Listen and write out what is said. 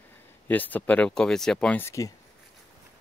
Jest to perełkowiec japoński.